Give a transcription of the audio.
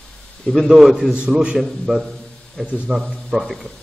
Even though it is a solution, but it is not practical.